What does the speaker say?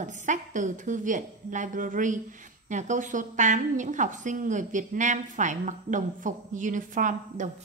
Sách từ thư viện, library. Câu số 8, những học sinh người Việt Nam phải mặc đồng phục, uniform, đồng.